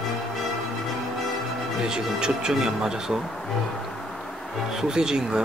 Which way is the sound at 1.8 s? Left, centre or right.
Centre.